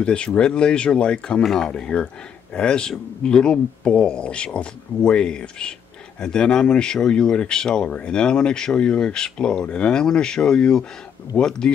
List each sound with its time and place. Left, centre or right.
0.0 s speech: centre